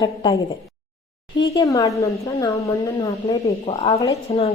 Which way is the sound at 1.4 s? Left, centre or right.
Centre.